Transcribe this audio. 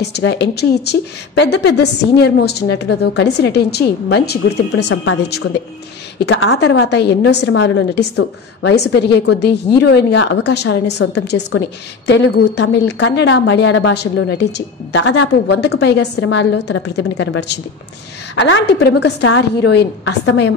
గా ఎంట్రీ ఇచ్చి పెద్ద పెద్ద సీనియర్ మోస్ట్ నటులతో కలిసి నటించి మంచి గుర్తింపును సంపాదించుకుంది. ఇక ఆ తర్వాత ఎన్నో సినిమాలలో నటిస్తూ వయసు పెరిగే కొద్దీ హీరోయిన్గా అవకాశాలను సొంతం చేసుకుని తెలుగు, తమిళ్, కన్నడ, మలయాళ భాషల్లో నటించి దాదాపు 100కు పైగా సినిమాల్లో తన ప్రతిభను కనబరిచింది. అలాంటి ప్రముఖ స్టార్ హీరోయిన్ అస్తమయం.